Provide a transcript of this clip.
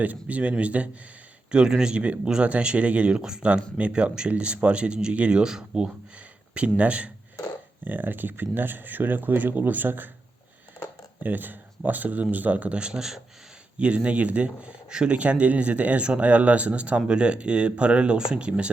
Evet, bizim elimizde gördüğünüz gibi bu zaten şeyle geliyor kutudan, MP6050 sipariş edince geliyor bu pinler. Erkek pinler. Şöyle koyacak olursak, evet, bastırdığımızda arkadaşlar yerine girdi. Şöyle kendi elinizde de en son ayarlarsınız. Tam böyle paralel olsun ki mesela.